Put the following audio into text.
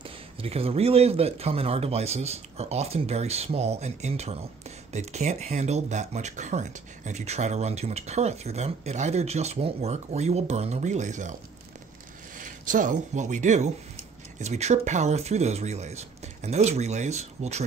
is because the relays that come in our devices are often very small and internal. They can't handle that much current, and if you try to run too much current through them, it either just won't work or you will burn the relays out. So what we do is we trip power through those relays, and those relays will trigger.